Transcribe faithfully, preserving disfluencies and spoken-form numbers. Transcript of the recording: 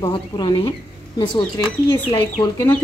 बहुत पुराने हैं। मैं सोच रही थी ये सिलाई खोल के ना।